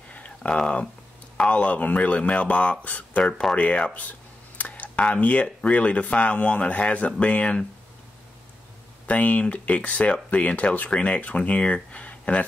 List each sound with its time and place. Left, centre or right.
0.4 s speech: centre
9.0 s speech: left